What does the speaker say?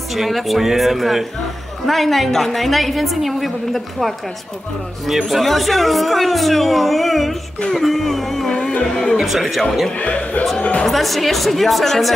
Dziękujemy. Naj, naj, naj, naj, naj. I więcej nie mówię, bo będę płakać po prostu. Nie płacz. To się już skończyło. I przeleciało, nie? Znaczy jeszcze nie przeleciało.